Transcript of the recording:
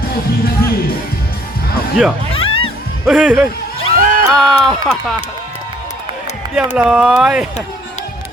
เอาเหี้ย เฮ้ยเฮ้ย อ้าว เรียบร้อย